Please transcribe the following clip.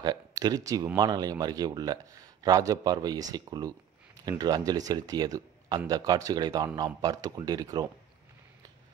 திருச்சி விமான நிலையம் அருகே உள்ள ராஜபார்வை இசைக்குழு இன்று அஞ்சலி செலுத்தியது. அந்த காட்சிகளை தான் நாம் பார்த்து கொண்டிருக்கிறோம்.